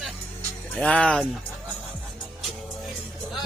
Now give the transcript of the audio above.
Ayan.